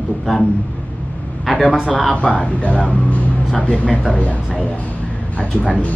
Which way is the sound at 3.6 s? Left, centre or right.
Centre.